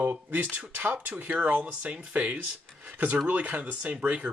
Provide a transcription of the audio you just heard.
These top two here are all in the same phase because they're really kind of the same breaker.